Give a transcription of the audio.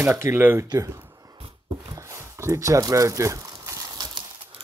Ainakin löytyy. Sitten sieltä löytyy.